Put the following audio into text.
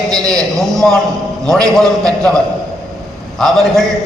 நுண்மான் நுழைபலம் பெற்றவர். அவர்கள்.